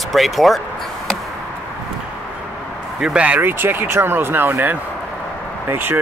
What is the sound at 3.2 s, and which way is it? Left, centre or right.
Speech, right.